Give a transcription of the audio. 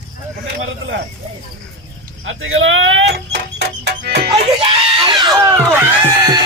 புன்னை மரத்துல அத்திகளா.